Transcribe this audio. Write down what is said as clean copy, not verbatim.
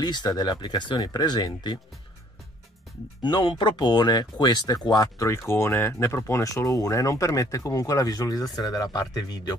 Lista delle applicazioni presenti non propone queste quattro icone, ne propone solo una e non permette comunque la visualizzazione della parte video.